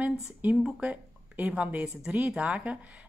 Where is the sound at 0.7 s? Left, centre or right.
Right.